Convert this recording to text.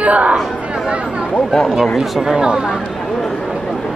Oh, nggak bisa lewat.